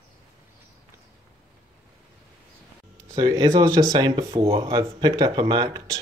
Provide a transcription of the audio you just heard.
So as I was just saying before, I've picked up a Mark